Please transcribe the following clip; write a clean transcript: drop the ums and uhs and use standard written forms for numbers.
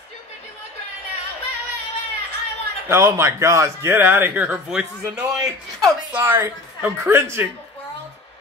Stupid you look right now. Oh my gosh, get out of here. Her voice is annoying. I'm sorry. I'm cringing.